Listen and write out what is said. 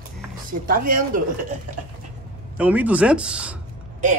Você tá vendo? É um 1200? É.